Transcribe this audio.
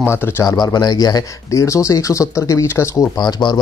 मात्र 4 बार बनाया गया है। 150 से 170 के बीच का स्कोर 5 बार।